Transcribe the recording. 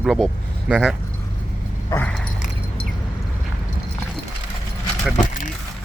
ระบบนะฮะ คันนี้